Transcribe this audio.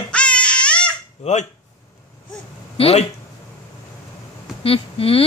เฮ้ย เฮ้ย